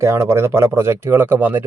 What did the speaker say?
പറയുന്നത്. പല പ്രൊജക്റ്റുകളൊക്കെ വന്നിട്ടുണ്ട്.